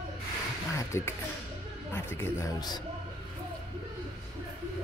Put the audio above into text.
I have to get those.